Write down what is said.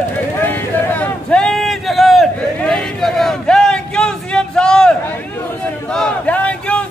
Jai Jagan. Thank you CM sir. Thank you.